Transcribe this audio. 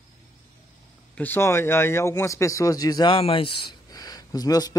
Pessoal, aí algumas pessoas dizem, ah, mas os meus